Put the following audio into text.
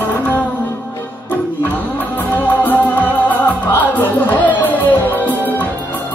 दुनिया पागल है।